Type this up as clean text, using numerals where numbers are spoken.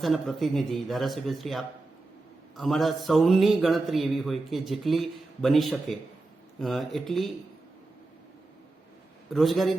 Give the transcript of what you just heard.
પ્રતિનિધિ ધારાસભ્ય શ્રી, આપ અમારા સૌની ગણતરી એવી હોય કે જેટલી બની શકે એટલી રોજગારી.